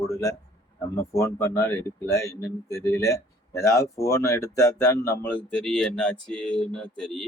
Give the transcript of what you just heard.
போடல. நம்ம ஃபோன் பண்ணாலும் எடுக்கல, என்னன்னு தெரியல. ஏதாவது ஃபோன் எடுத்தால் தான் நம்மளுக்கு தெரியும் என்னாச்சுன்னு தெரியும்.